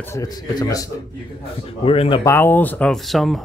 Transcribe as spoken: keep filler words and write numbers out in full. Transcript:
It's, it's, it's a mistake. We're in the bowels of some.